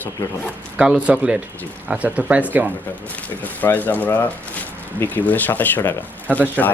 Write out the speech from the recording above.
Chocolate হবে। কালো chocolate. জি। আচ্ছা, তো প্রাইস কেমন? এটার প্রাইস আমরা বিক্রি করি 2700 টাকা। 2700।